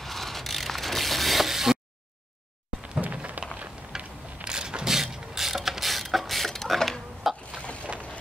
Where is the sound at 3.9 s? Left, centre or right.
Centre.